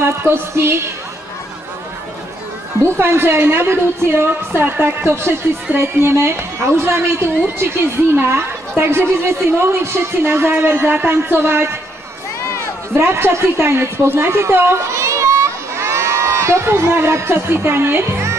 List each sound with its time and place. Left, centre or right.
0.0 s a woman's voice: right
3.0 s a woman's voice: right
13.0 s a woman's voice: right
15.0 s crowd: right